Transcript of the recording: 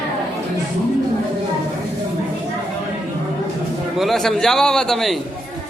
બોલો, સમજાવો હવે તમે.